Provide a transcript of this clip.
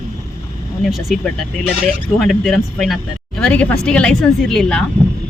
ಒಂದು ನಿಮಿಷ, seat belt ಆಗ್ತದೆ, ಇಲ್ಲದ್ರೆ 200 ದಿರಮ್ಸ್ ಫೈನ್ ಆಗ್ತಾರೆ. ಇವರಿಗೆ ಫಸ್ಟಿಗೆ ಲೈಸೆನ್ಸ್ ಇರಲಿಲ್ಲ.